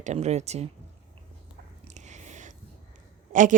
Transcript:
Item রয়েছে। একে।